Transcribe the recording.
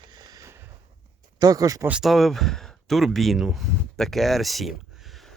Також поставив турбіну ТКР-7.